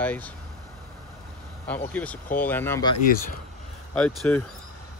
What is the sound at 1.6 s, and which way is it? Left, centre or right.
Speech, centre.